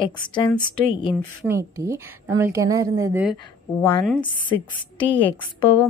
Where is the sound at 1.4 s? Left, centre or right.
Centre.